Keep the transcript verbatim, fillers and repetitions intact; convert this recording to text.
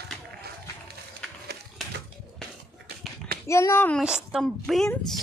You know, Mister Beans.